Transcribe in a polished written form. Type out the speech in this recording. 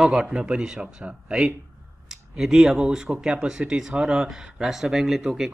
नघट्न पनि सक्छ है। यदि अब उसको क्यापासिटी छ र राष्ट्र ब्याङ्कले तोकेको।